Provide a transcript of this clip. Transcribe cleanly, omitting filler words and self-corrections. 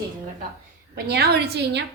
ചെയ്യും കേട്ടോ. അപ്പം ഞാൻ ഒഴിച്ച് കഴിഞ്ഞാൽ.